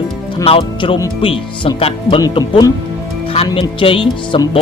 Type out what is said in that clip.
ត្នោតជ្រុំ2 សង្កាត់បឹងទំពុន ខណ្ឌមានជ័យ សម្បូ